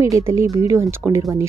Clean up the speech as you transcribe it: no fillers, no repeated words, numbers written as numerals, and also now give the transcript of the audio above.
ಮೀಡಿಯಾದಲ್ಲಿ ವಿಡಿಯೋ ಹಂಚಿಕೊಂಡಿರುವ.